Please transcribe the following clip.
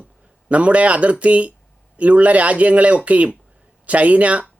നമ്മുടെ അതിർത്തിയിലുള്ള രാജ്യങ്ങളെയൊക്കെയും ചൈന